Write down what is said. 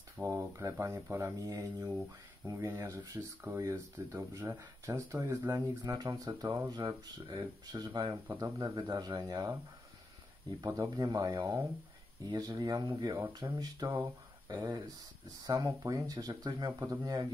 Klepanie po ramieniu, mówienia, że wszystko jest dobrze. Często jest dla nich znaczące to, że przeżywają podobne wydarzenia i podobnie mają. I jeżeli ja mówię o czymś, to samo pojęcie, że ktoś miał podobnie jak